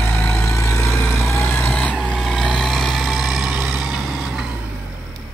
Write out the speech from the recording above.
(no speech)